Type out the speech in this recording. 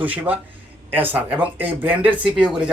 Toshiba, এসার এবং এই ব্র্যান্ডের সিপিইউগুলি।